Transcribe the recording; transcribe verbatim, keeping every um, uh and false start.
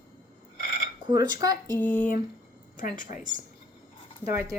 Курочка і french fries. Давайте.